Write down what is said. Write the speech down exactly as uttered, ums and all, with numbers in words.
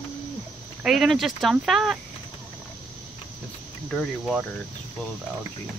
Are you gonna just dump that? It's dirty water. It's full of algae.